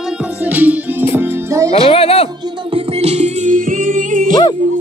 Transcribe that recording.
Kaliwa, no? Kitang pipiliin.